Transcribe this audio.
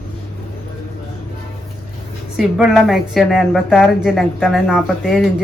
സിബുള്ള മാക്സിയാണ്. 86 inch ലെങ്ത്താണ്. 47 inch.